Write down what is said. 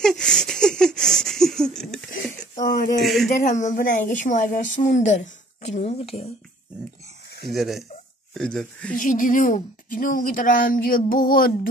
और इधर हम बनाएंगे शुमाल और समुंदर। जनूब कितने है? इधर है, इधर। ये जनूब की तरह हम जो बहुत।